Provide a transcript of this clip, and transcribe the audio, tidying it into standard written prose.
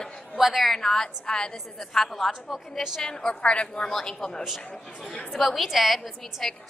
Whether or not this is a pathological condition or part of normal ankle motion. So what we did was we took